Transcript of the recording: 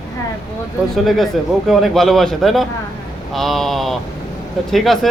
হ্যাঁ, বউ চলে গেছে, বউকে অনেক ভালোবাসে, তাই না? হ্যাঁ। তা ঠিক আছে।